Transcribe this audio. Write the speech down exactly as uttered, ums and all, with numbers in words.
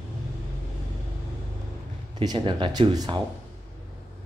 Thì sẽ được là trừ sáu.